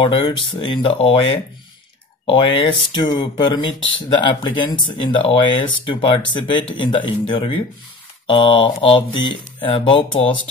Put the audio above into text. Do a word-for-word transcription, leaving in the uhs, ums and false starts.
Orders in the O A O A S to permit the applicants in the O A S to participate in the interview uh, of the above post.